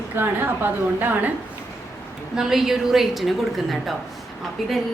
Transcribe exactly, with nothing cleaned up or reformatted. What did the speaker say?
നിൽക്കുകയാണ്. അപ്പോൾ അതുകൊണ്ടാണ് നമ്മൾ ഈ ഒരു റേറ്റിന് കൊടുക്കുന്നത് കേട്ടോ. അപ്പോൾ ഇതെല്ലാം.